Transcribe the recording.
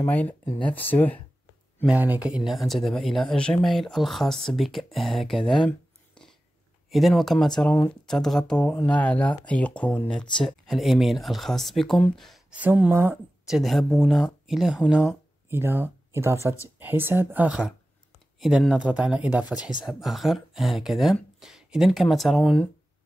جيميل نفسه. ما عليك إلا أن تذهب إلى الجيميل الخاص بك هكذا. إذا وكما ترون تضغطون على أيقونة الإيميل الخاص بكم، ثم تذهبون إلى هنا إلى إضافة حساب آخر. إذا نضغط على إضافة حساب آخر هكذا. إذا كما ترون.